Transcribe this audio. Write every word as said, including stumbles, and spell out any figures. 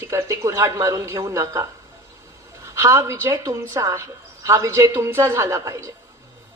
करते, कुऱ्हाड मारून घेऊ नका. हा विजय तुमचा आहे, हा विजय तुमचा झाला पाहिजे.